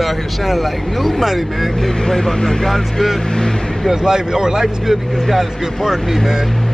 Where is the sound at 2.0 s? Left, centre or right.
Centre.